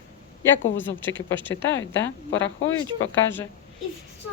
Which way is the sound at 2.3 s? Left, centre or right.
Left.